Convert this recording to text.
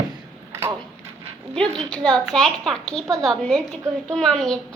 O, drugi klocek, taki podobny, tylko że tu mam nie.